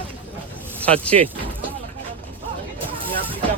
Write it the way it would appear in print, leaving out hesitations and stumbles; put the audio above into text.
700.